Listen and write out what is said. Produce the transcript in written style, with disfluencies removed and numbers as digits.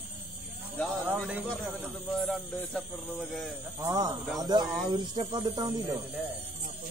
രണ്ട് സ്റ്റെപ്പ് ഇടുന്നതൊക്കെ. ആ, അത് ആ ഒരു സ്റ്റെപ്പ് അതിട്ടാ മതിയല്ലോ.